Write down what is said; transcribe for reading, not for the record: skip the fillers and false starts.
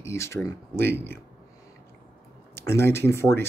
Eastern League. In 1940.